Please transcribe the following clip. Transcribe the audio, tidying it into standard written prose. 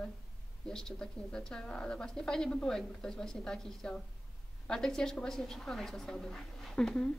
Jeszcze tak nie zaczęła, ale właśnie fajnie by było, jakby ktoś właśnie taki chciał. Ale tak ciężko właśnie przekonać osoby. Mhm.